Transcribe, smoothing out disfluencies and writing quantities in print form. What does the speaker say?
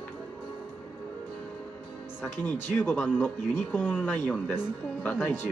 先に15番のユニコーンライオンです。馬体重。